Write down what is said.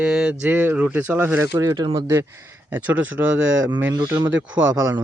যে রুটে চলাফেরা করি ওটার মধ্যে ছোট ছোট মেন রুটের মধ্যে খোয়া ফালানো।